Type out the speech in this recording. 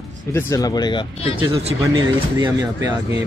उधर से चलना पड़ेगा। पिक्चर्स अच्छी बन नहीं रही, इसलिए हम यहाँ पे आ गए।